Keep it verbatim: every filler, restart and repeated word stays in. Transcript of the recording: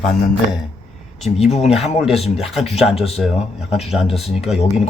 봤는데 지금 이 부분이 함몰됐습니다. 약간 주저앉았어요. 약간 주저앉았으니까 여기는.